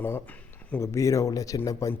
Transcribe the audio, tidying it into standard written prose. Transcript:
உங்கள் பீரோவில் சின்ன பஞ்ச்.